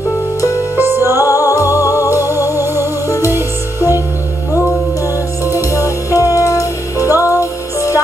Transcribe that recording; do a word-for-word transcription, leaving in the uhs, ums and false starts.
So they sprinkle moon dust in your hair, golden stars.